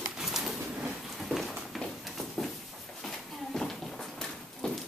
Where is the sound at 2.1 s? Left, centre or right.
Centre.